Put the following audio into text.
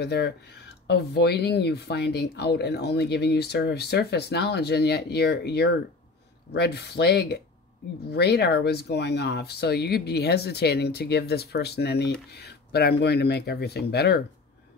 They're avoiding you finding out and only giving you sort of surface knowledge, and yet your red flag radar was going off. So you'd be hesitating to give this person any, but I'm going to make everything better.